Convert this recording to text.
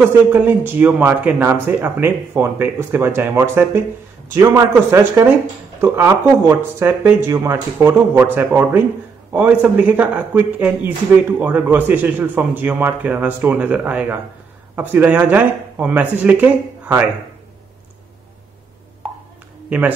तो सेव कर लें जियो मार्ट के नाम से अपने फोन पे। उसके बाद जाएं व्हाट्सएप पे, जियो मार्ट को सर्च करें तो आपको व्हाट्सएप पे जियो मार्ट की photo, WhatsApp ordering और ये सब लिखेगा, a quick and easy way to order grocery essential from Jio Mart kirana store नजर आएगा। अब सीधा यहाँ जाएं और मैसेज लिखें हाय। ये मैसेज।